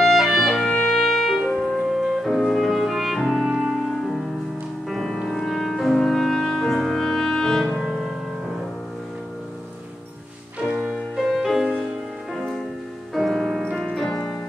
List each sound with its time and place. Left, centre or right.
0.0 s clarinet: centre
0.8 s music: centre
1.8 s music: centre
11.2 s music: centre
13.1 s music: centre
14.0 s keyboard: centre